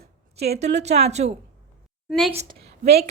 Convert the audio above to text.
చేతులు చాచు. Next, wake.